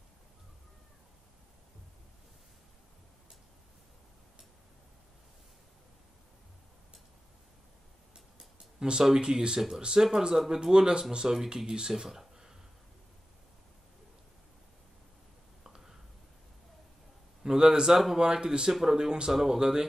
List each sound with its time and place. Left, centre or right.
8.8 s speech: right
15.7 s whispering: centre
17.4 s speech: right
18.7 s speech: centre
18.9 s speech: right
19.3 s speech: centre